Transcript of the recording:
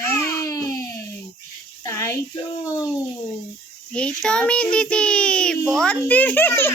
হ্যাঁ, তাই তো। এই তো আমি দিদি, বর দিদি।